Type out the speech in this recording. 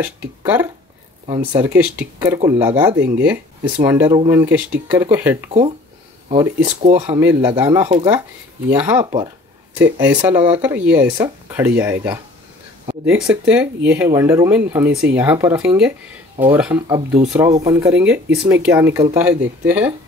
Sticker, तो हम sir के स्टिकर को लगा देंगे, इस वंडर वुमन के स्टिकर को, हेड को, और इसको हमें लगाना होगा यहाँ पर, से ऐसा लगाकर ये ऐसा खड़ जाएगा। तो देख सकते हैं ये है वंडर वुमन। हम इसे यहाँ पर रखेंगे और हम अब दूसरा ओपन करेंगे, इसमें क्या निकलता है देखते हैं।